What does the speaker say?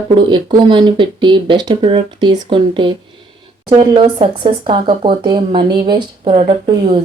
అప్పుడు ఎక్కువ మనీ పెట్టి బెస్ట్ ప్రోడక్ట్ తీసుకుంటే ఫ్యూచర్లో సక్సెస్ కాకపోతే money waste, product use.